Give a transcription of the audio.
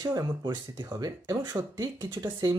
এমন পরিস্থিতি হবে এবং সত্যি কিছুটা সেম।